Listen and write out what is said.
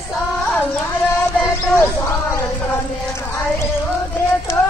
मारो बेटो।